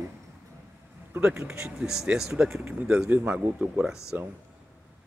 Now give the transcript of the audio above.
Tudo aquilo que te entristece, tudo aquilo que muitas vezes magoou o teu coração.